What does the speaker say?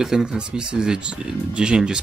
Transmisji z 10.